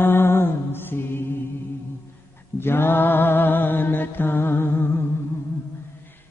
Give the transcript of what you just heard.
Janatam.